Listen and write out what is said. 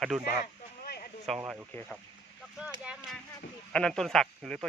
อดุลป่ะครับ 200อดุล 200โอเคครับ แล้วก็ยางมา50 อันนั้นต้นสักหรือต้น